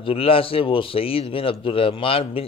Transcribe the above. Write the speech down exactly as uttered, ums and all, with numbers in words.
अब्दुल्लाह से, वो सईद बिन अब्दुर्रहमान बिन।